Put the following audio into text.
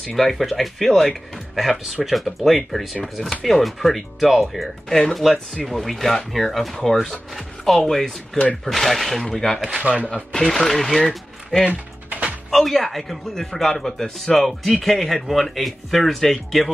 Knife, which I feel like I have to switch out the blade pretty soon because it's feeling pretty dull here. And let's see what we got in here. Of course, always good protection. We got a ton of paper in here. And oh yeah, I completely forgot about this. So DK had won a Thursday giveaway.